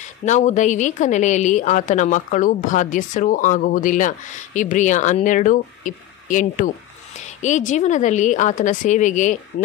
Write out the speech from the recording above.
ನಾವು ದೈವಿಕ ನೆಲೆಯಲ್ಲಿ ಆತನ ಮಕ್ಕಳು ಬಾಧ್ಯಸ್ಥರೂ ಆಗುವುದಿಲ್ಲ. ಇಬ್ರಿಯ 12:8. ಈ ಜೀವನದಲ್ಲಿ ಆತನ ಸೇವೆಗೆ.